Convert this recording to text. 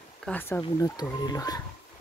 Casa Vânătorilor.